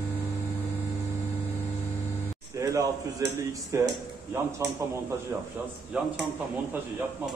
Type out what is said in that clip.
DL650 XT yan çanta montajı yapacağız. Yan çanta montajı yapmadan